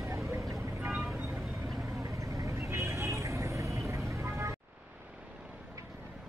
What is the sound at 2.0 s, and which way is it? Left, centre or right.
Vehicle, right.